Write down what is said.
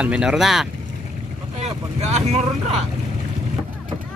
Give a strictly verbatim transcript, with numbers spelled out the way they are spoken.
Minor na. Kaya banggaan mo ron ra.